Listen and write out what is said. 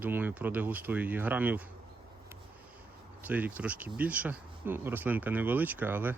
Думаю, продегустую її грамів. Цей рік трошки більше. Ну, рослинка невеличка, але.